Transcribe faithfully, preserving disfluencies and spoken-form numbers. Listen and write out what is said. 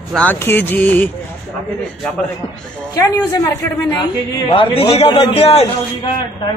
राखी जी। क्या न्यूज़ है मार्केट में? नहीं, भारती जी का बर्थडे आज।